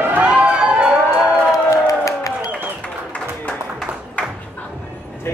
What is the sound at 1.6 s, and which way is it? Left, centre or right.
Crowd, left.